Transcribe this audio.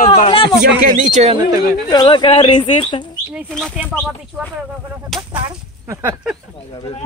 Yo qué he dicho, yo no te veo. Solo que la risita. Le hicimos tiempo a Papi Chua, pero creo que lo secuestraron.